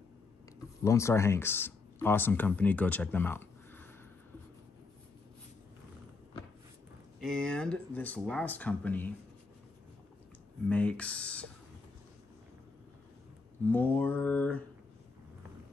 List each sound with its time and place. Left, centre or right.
0.8 s speech: centre
7.2 s speech: centre
10.7 s speech: centre
13.7 s speech: centre